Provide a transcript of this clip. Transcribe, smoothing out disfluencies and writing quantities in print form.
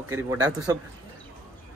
Report है तो सब।